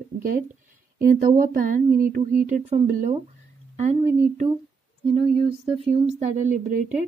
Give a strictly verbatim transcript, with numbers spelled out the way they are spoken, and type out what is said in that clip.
Get in a tawa pan, we need to heat it from below, and we need to you know use the fumes that are liberated.